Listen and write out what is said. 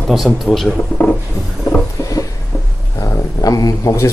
Tam jsem tvořil. Já mám pocit,